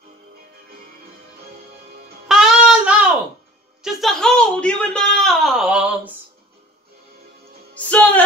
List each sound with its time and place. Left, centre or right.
2.2 s child singing: centre
3.8 s speech: centre
7.7 s music: centre